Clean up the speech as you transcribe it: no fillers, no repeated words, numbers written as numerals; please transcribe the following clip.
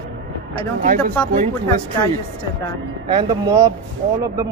I don't think the public would have digested that. And the mob, all of the